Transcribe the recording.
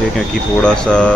क्योंकि थोड़ा सा।